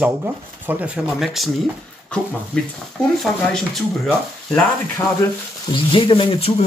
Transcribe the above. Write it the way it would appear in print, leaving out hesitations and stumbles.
Sauger von der Firma Maxme. Guck mal, mit umfangreichem Zubehör, Ladekabel, jede Menge Zubehör.